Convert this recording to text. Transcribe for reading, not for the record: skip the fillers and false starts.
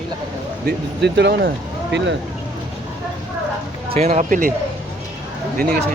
Dito lang na. Pila. Sige nakapili. Dini kasi.